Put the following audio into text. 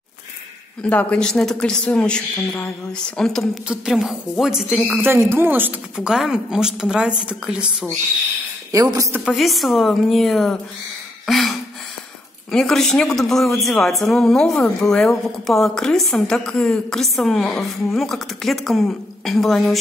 Да, конечно, это колесо ему очень понравилось. Он там тут прям ходит. Я никогда не думала, что попугаям может понравиться это колесо. Я его просто повесила, мне, короче, некуда было его девать. Оно новое было, я его покупала крысам, так и крысам, ну, как-то клеткам была не очень.